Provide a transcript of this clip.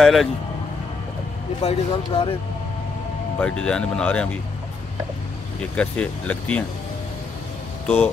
है जी, ये by design बना रहे हैं, बाई डिज़ाइन बना रहे हैं अभी, ये कैसे लगती हैं। तो।